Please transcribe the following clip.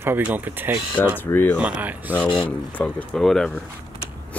Probably gonna protect. That's real. My eyes. No, I won't focus, but whatever.